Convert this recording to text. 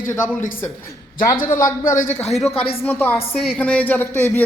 যে ডাবল ডিস্কের, যার যেটা লাগবে। আর এই যে হিরো কারিজমা তো আছে এখানে, এই যে আরেকটা এবিএস।